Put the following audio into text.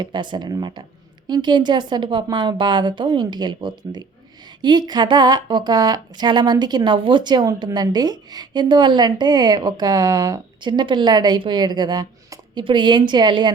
చెప్పేస్తాడనమాట. ఇంకేం చేస్తాడు పాపం, ఆమె బాధతో ఇంటికి వెళ్ళిపోతుంది. ఈ కథ ఒక చాలామందికి నవ్వు వచ్చే ఉంటుందండి. ఎందువల్లంటే ఒక చిన్నపిల్లాడు అయిపోయాడు కదా, ఇప్పుడు ఏం చేయాలి.